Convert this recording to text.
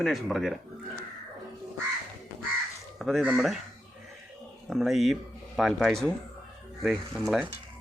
Combination പറഞ്ഞുതരാം. അപ്പോൾ ഇത് നമ്മുടെ ഈ പാൽപ്പായസവും ഇതേ നമ്മളെ.